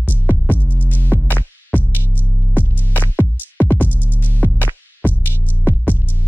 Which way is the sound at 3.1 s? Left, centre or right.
Left.